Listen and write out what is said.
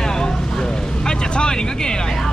爱食草的人较紧来。